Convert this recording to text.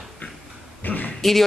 Y de